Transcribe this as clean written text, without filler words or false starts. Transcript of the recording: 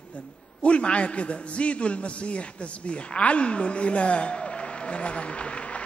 قول معايا كده: زيدوا المسيح تسبيح، علوا الإله بنغم.